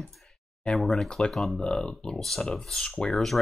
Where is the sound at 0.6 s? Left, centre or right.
Centre.